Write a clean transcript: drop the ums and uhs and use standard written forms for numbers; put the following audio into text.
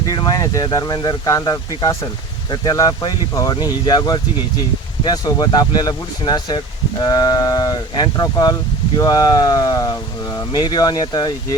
1.5 महिन्याच्या दरम्यान जर कांदा पीक असेल तर त्याला पहिली फवारणी ही जॅगवारची घ्यायची. त्यासोबत आपल्याला बुरशीनाशक अँट्रोकॉल किंवा मेरिऑन येतं, हे.